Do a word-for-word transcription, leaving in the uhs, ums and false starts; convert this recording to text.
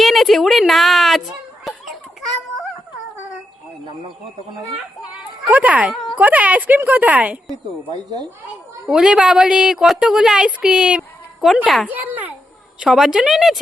এনেছে? উড়ে নাচ। নাম নাম খাবো তখন হবে। কোথায় কোথায় আইসক্রিম কোথায়? এই তো বাড়ি যাই। ওলে বাবলি, কতগুলো আইসক্রিম! কোনটা সবার জন্য এনেছে?